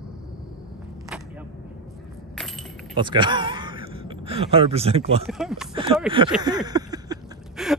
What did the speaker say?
Yep. Let's go. 100% club. I'm sorry, Jared.